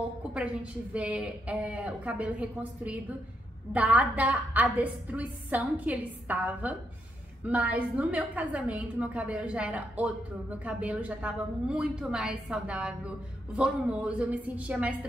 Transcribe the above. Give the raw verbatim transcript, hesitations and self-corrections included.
Pouco pra gente ver é, o cabelo reconstruído, dada a destruição que ele estava. Mas no meu casamento, meu cabelo já era outro. Meu cabelo já estava muito mais saudável, volumoso, eu me sentia mais